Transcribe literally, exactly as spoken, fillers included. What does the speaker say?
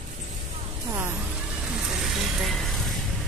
Ah,